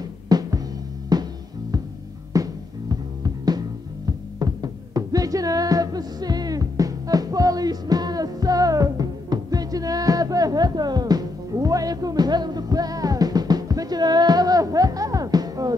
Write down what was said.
Did you ever see a policeman, sir? Did you ever hit him? Why you come hit him the best? Did you ever hit him?